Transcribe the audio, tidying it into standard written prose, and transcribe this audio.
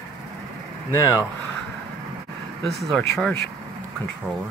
Now, this is our charge controller.